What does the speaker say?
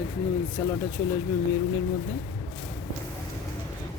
কিন্তু সালোয়ারটা চলে আসবে মেরুনের মধ্যে।